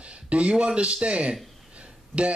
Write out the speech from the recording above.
Do you understand that?